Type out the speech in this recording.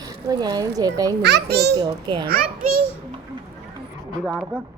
അപ്പോൾ ഞാനും ചേട്ടായും കുഞ്ഞുക്കളൊക്കെ ഓക്കെയാണ്. ഇതാർക്കാ?